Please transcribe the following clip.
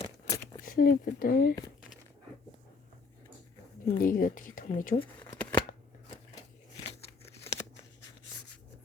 슬리브들. 근데 이게 어떻게 도매죠?